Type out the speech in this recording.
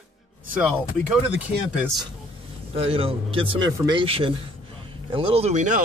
So we go to the campus, you know, get some information, and little do we know,